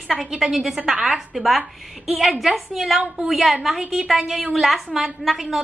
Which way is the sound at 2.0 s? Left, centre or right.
Centre.